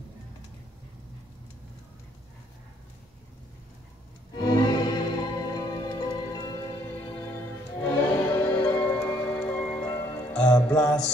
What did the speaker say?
A blossom.